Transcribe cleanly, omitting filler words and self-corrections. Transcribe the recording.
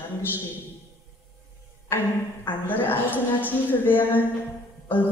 Geschrieben. Eine andere Alternative wäre.